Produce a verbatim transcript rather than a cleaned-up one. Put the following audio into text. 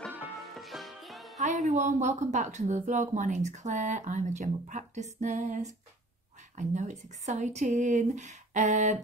Hi everyone, welcome back to another vlog. My name's Claire, I'm a general practice nurse. I know it's exciting. Um,